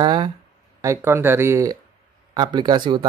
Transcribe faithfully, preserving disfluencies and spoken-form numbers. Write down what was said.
Icon dari aplikasi utama.